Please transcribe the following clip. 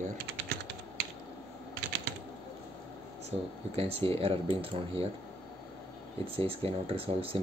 So you can see error being thrown here. It says cannot resolve.